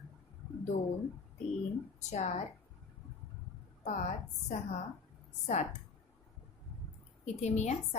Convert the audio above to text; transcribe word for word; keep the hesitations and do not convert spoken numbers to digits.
दोन, तीन, चार, पाच, सहा, सात. इथे मी या.